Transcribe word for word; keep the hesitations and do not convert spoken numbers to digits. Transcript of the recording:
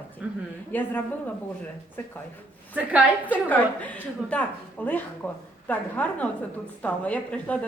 Мгм. Я зробила, боже, це кайф. Це кайф? Це кайф. Чого? Так легко, так гарно це тут стало. Я прийшла до